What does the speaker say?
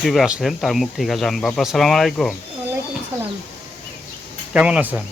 ইউটিউবে আসলেন তার মুখ থেকে জানবো। আপা, আসসালামু আলাইকুম। ওয়ালাইকুম সালাম। কেমন আছেন?